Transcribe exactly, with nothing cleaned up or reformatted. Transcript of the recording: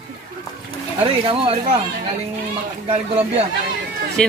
Ari, kamu, ari pa. Galing, galing Colombia. Sino?